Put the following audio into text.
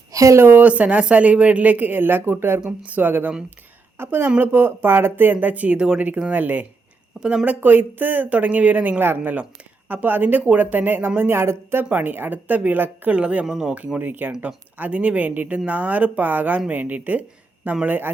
Hello, സനാ Salih വേൾഡിലേക്ക് എല്ലാ കൂട്ടുകാർക്കും സ്വാഗതം. അപ്പോൾ നമ്മളിപ്പോൾ പാടത്ത് എന്താ ചെയ്തുകൊണ്ടിരിക്കുന്നതല്ലേ? അപ്പോൾ നമ്മുടെ കൊയ്ത്ത് തുടങ്ങിയ വിവരം നിങ്ങൾ അറിഞ്ഞല്ലോ. അപ്പോൾ അതിന്റെ കൂടെ തന്നെ നമ്മളിനി അടുത്ത പണി, അടുത്ത വിളക്കുള്ളത് നമ്മൾ നോക്കിക്കൊണ്ടിരിക്കുകയാണ് കേട്ടോ. അതിന് വേണ്ടിയിട്ട് നാറ് പാകാൻ വേണ്ടിയിട്ട് നമ്മൾ